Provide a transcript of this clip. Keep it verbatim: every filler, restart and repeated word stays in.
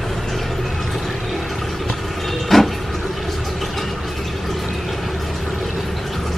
(no speech)